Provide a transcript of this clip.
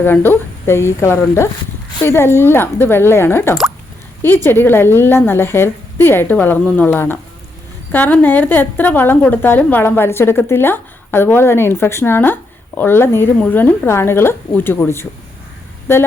കണ്ടു, ഈ കളറുണ്ട്. അപ്പോൾ ഇതെല്ലാം ഇത് വെള്ളയാണ് കേട്ടോ. ഈ ചെടികളെല്ലാം നല്ല ഹെൽത്തി ആയിട്ട് വളർന്നു എന്നുള്ളതാണ്. കാരണം നേരത്തെ എത്ര വളം കൊടുത്താലും വളം വലിച്ചെടുക്കത്തില്ല. അതുപോലെ തന്നെ ഇൻഫെക്ഷനാണ്. ഉള്ള നീര് മുഴുവനും പ്രാണികൾ ഊറ്റി കുടിച്ചു. ഇതെല്ലാം.